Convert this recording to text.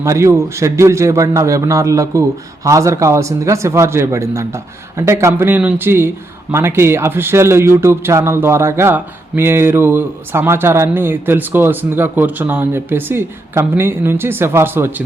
మరియు షెడ్యూల్ చేయబడిన వెబినార్లకు హాజరు కావాల్సిందిగా సిఫార్సు చేయబడిందంట. అంటే కంపెనీ నుంచి మనకి official YouTube channel ద్వారాగా మీరు సమాచారాన్ని తెలుసుకోవాల్సిందిగా కోరుచున్నామని చెప్పేసి కంపెనీ నుంచి సిఫార్సు వచ్చింది.